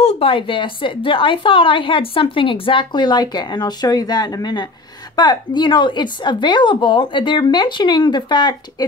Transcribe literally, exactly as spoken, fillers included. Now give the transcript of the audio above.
By this, I thought I had something exactly like it, and I'll show you that in a minute. But, you know, it's available. They're mentioning the fact